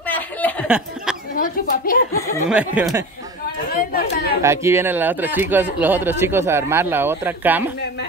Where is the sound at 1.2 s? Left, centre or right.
Left.